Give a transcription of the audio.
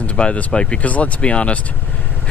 To buy this bike, because let's be honest,